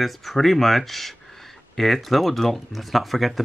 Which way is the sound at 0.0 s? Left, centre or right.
Centre.